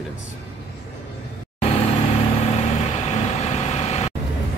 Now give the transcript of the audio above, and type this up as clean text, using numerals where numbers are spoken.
Students.